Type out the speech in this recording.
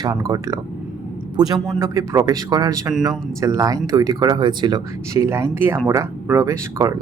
ঘটল। পুজো মণ্ডপে প্রবেশ করার জন্য যে লাইন তৈরি করা হয়েছিল, সেই লাইন দিয়ে আমরা প্রবেশ করলাম।